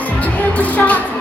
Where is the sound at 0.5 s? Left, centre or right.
Left.